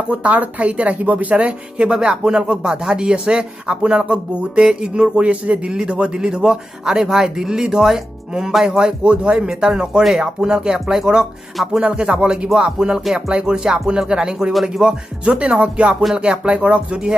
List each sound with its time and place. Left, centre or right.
0.1 s speech: right
5.6 s speech: right
9.0 s speech: right
9.3 s speech: centre
14.9 s speech: right